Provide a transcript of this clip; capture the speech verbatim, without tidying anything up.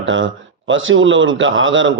மாட்டான். பசி உள்ளவர்களுக்கு ஆகாரம்.